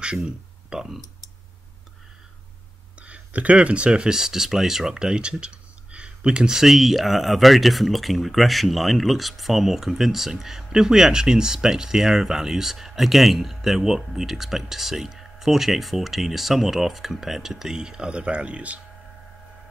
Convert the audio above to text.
Button. The curve and surface displays are updated. We can see a very different looking regression line. It looks far more convincing, but if we actually inspect the error values, again, they're what we'd expect to see. 4814 is somewhat off compared to the other values.